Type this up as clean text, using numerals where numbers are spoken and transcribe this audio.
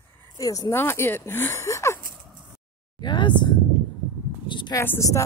Is not it. Guys, just passed the stop.